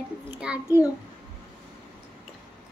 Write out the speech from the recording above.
बताती हूँ।